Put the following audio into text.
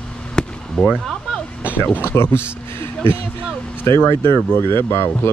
Boy, Almost. That was close. Keep your hands low. Stay right there, bro, 'cause that ball was close.